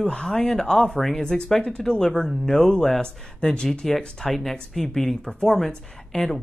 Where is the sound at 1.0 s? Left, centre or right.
Centre.